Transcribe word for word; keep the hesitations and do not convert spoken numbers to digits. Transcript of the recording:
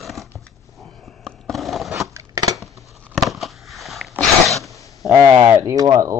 Alright, do you want